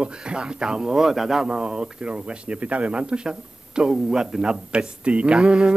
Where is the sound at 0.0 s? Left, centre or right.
Centre.